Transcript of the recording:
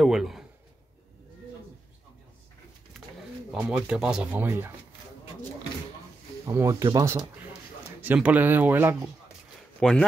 Vuelo. Vamos a ver qué pasa, familia. Vamos a ver qué pasa. Siempre les dejo el algo. Pues nada.